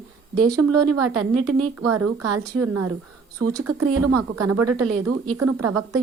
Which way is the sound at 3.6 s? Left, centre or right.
Right.